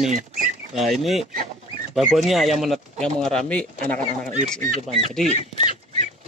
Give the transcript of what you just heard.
Nah, ini babonnya yang mengerami anakan-anakan iris ini teman. Jadi.